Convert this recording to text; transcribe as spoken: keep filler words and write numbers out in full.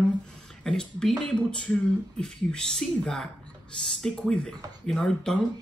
And it's being able to, if you see that, stick with it. You know, don't.